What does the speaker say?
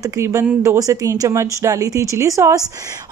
तकरीबन 2 से 3 चम्मच डाली थी चिली सॉस।